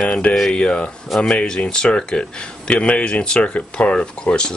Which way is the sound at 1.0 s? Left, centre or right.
Centre.